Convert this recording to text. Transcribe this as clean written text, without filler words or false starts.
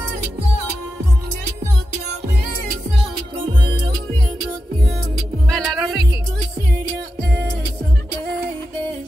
Bailalo, Ricky.